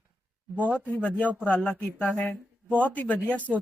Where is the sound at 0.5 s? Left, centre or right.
Centre.